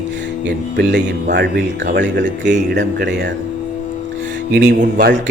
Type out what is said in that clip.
என் பிள்ளையின் வாழ்வில் கவலைகளுக்கே இடம் கிடையாது. இனி உன் வாழ்க்கை.